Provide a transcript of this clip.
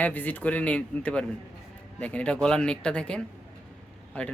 Visit করে নিতে পারবেন। দেখেন এটা গলার নেকটা দেখেন, আর এটা।